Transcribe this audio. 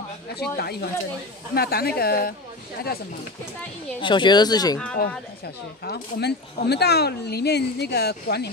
要去打预防针，那打那个那叫什么？小学的事情。哦，小学。好，我们到里面那个馆里面。